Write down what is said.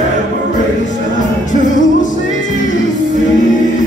To see.